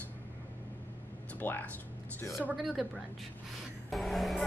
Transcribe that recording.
It's a blast. Let's do it. So we're gonna go get brunch.